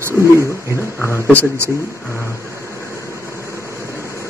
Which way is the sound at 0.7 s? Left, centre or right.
Left.